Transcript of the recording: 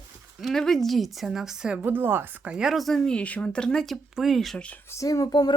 Не ведіться на все, будь ласка. Я розумію, що в інтернеті пишуть, всі ми помремо.